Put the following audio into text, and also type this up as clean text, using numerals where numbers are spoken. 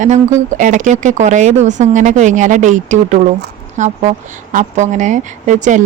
നമുക്ക് ഇടയ്ക്കൊക്കെ കുറേ ദിവസം ഇങ്ങനെ കഴിഞ്ഞാലേ ഡേറ്റ് കിട്ടുള്ളൂ. അപ്പോൾ ഇങ്ങനെ.